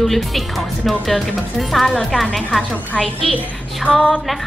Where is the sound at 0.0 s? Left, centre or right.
Centre.